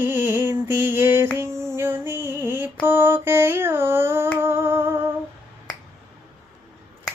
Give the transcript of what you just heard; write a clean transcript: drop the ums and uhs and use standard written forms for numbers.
ഏന്തിയെറിഞ്ഞു നീ പോകയോ.